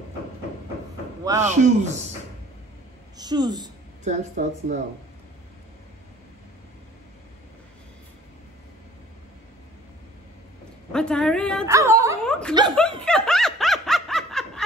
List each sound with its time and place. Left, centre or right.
1.2 s speech: centre
1.5 s a woman's voice: right
3.2 s speech: centre
4.0 s a woman's voice: right
10.9 s a woman's voice: centre
11.6 s speech: centre
12.3 s speech: centre
12.7 s snicker: centre